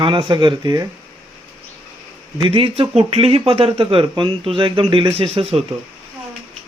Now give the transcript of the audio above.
छान असं करते दीदीचं. कुठलीही पदार्थ कर, पण तुझं एकदम डिलिशियसच होतं. हा.